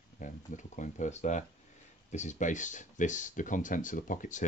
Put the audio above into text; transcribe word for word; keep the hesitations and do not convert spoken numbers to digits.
Um, little coin purse there. This is based, this the contents of the pockets here.